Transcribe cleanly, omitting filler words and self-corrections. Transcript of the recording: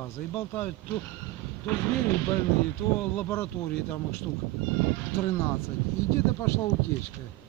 И болтают то звери больные, то лаборатории там их штук 13. И где-то пошла утечка.